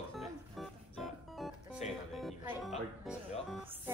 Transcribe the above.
ですね。じゃあせーので言いましょうか。いきますよ。